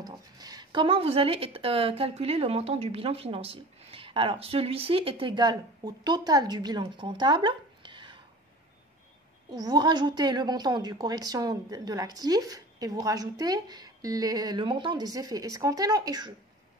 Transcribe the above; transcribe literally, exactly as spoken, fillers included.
Comment vous allez euh, calculer le montant du bilan financier? Alors, celui-ci est égal au total du bilan comptable. Vous rajoutez le montant du correction de l'actif et vous rajoutez les, le montant des effets escomptés non échus.